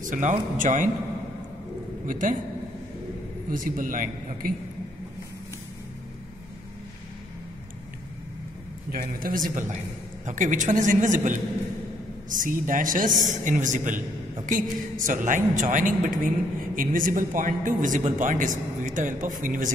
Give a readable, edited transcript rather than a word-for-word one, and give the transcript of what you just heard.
So now join with a visible line. Okay, join with a visible line. Okay, which one is invisible? C dash is invisible. Okay, so line joining between invisible point to visible point is with the help of invisible.